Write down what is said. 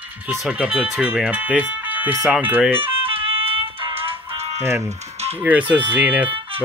Just hooked up the tube amp. They sound great. And here it says Zenith,